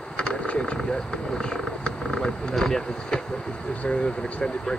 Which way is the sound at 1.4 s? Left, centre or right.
Centre.